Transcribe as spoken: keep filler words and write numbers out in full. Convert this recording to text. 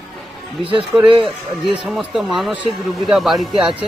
বিশেষ করে যে সমস্ত মানসিক রোগীরা বাড়িতে আছে।